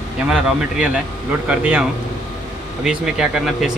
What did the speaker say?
ये हमारा raw material है, लोड कर दिया हूँ। अभी इसमें क्या करना है, फेसिंग।